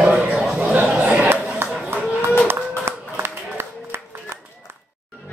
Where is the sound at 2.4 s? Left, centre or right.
Right.